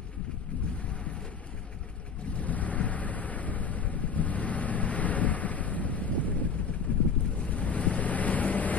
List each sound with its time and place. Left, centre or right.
2.3 s wind noise: left
6.9 s boat: left